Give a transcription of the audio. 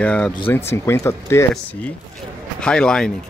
É a 250 TSI Highline, que